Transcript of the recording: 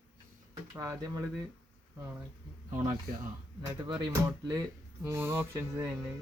അപ്പോൾ ആദ്യം നമ്മളിത് ഓണാക്കി. ഓണാക്കുക. എന്നിട്ട് ഇപ്പോൾ റിമോട്ടിൽ മൂന്ന് ഓപ്ഷൻസ് തന്നെ.